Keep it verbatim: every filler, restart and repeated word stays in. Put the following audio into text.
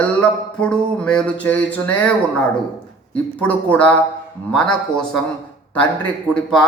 ఎల్లప్పుడూ మేలు చేయుచునే ఉన్నాడు. ఇప్పుడు కూడా మన కోసం తండ్రి కుడిపా.